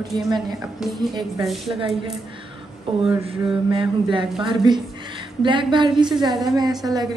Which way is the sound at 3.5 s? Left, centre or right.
Centre.